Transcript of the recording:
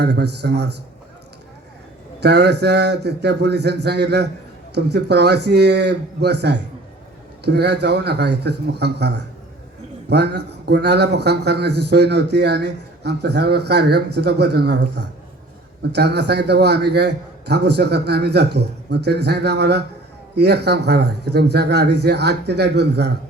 5:30 सुमारास. त्यावेळेस तिथल्या पोलिसांनी सांगितलं, तुमची प्रवासी बस आहे, तुम्ही काय जाऊ नका, इथंच मुक्काम करा. पण कुणाला मुक्काम करण्याची सोय नव्हती आणि आमचा सर्व कार्यक्रमसुद्धा बदलणार होता. मग त्यांना सांगितलं, बुवा आम्ही काय थांबू शकत नाही, आम्ही जातो. मग त्यांनी सांगितलं आम्हाला, एक काम करा की तुमच्या गाडीचे आतचे लाईट बंद करा.